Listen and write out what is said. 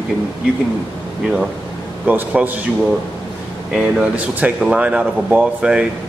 You can, you know, go as close as you want. And this will take the line out of a ball fade.